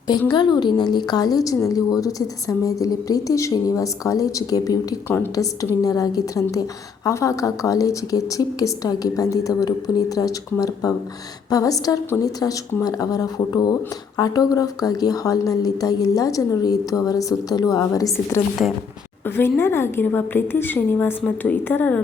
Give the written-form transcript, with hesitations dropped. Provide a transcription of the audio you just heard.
ಬೆಂಗಳೂರಿನಲ್ಲಿ ಕಾಲೇಜಿನಲ್ಲಿ ಓದುತ್ತಿದ್ದ ಸಮಯದಲ್ಲಿ ಪ್ರೀತಿ ಶ್ರೀನಿವಾಸ್ ಕಾಲೇಜಿಗೆ beauty contest winner ಆಗಿದ್ರಂತೆ. ಆವಾಗ ಕಾಲೇಜಿಗೆ ಚೀಫ್ ಗೆಸ್ಟ್ ಆಗಿ ಬಂದಿದ್ದವರು ಪುನೀತ್ ರಾಜ್ಕುಮಾರ್. ಪವರ್ ಸ್ಟಾರ್ ಪುನೀತ್ ರಾಜ್ಕುಮಾರ್ ಅವರ ಫೋಟೋ ಆಟೋಗ್ರಾಫ್ಗಾಗಿ ಹಾಲ್ನಲ್ಲಿದ್ದ ಎಲ್ಲ ಜನರು ಎದ್ದು ಅವರ ಸುತ್ತಲೂ ಆವರಿಸಿದ್ರಂತೆ. ವಿನ್ನರ್ ಆಗಿರುವ ಪ್ರೀತಿ ಶ್ರೀನಿವಾಸ್ ಮತ್ತು ಇತರರನ್ನು.